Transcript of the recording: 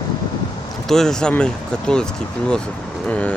Той же самий католицький філософ.